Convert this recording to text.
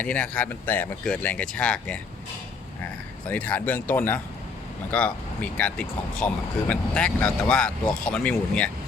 ที่หน้าคลัตช์มันแตกมันเกิดแรงกระชากไง สันนิษฐานเบื้องต้นนะ มันก็มีการติดของคอมคือมันแตกแล้วแต่ว่าตัวคอมมันไม่หมุนไง